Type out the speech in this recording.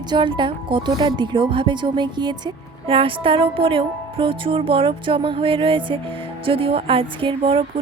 জলটা কতটা দৃঢ়ভাবে জমে গিয়েছে। রাস্তার ওপরেও প্রচুর বরফ জমা হয়ে রয়েছে, যদিও আজকের বরফগুলো।